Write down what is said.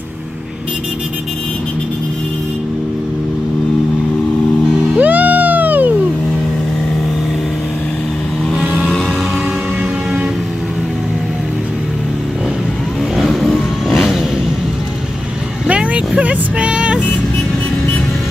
Woo! Merry Christmas!